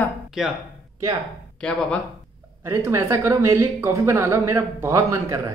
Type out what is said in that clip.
क्या क्या क्या पापा? अरे तुम ऐसा करो, मेरे लिए कॉफी बना लो, मेरा बहुत मन कर रहा है।